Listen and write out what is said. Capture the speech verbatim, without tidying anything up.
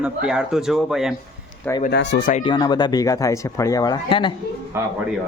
પ્યાર તો જુઓ ભાઈ એમ. તો એ બધા સોસાયટીઓના બધા ભેગા થાય છે ફળિયાવાળા, હે ને? હા, ફળી.